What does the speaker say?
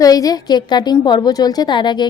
তো এই যে কেক কাটিং পর্ব চলছে, তার আগে।